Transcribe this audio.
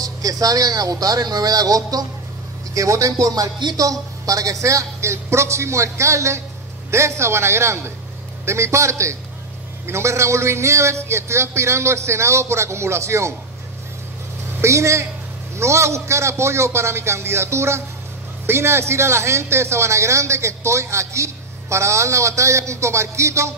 Que salgan a votar el 9 de agosto y que voten por Marquito para que sea el próximo alcalde de Sabana Grande. De mi parte, mi nombre es Ramón Luis Nieves y estoy aspirando al Senado por acumulación. Vine no a buscar apoyo para mi candidatura, vine a decir a la gente de Sabana Grande que estoy aquí para dar la batalla junto a Marquito.